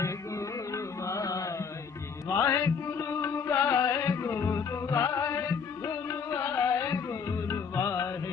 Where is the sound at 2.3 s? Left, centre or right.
Left.